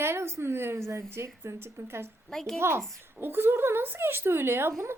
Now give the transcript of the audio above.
Helal olsun diyorum sana. Çıktın çıktın kaç. Oha. O kız orada nasıl geçti öyle ya? Bunu.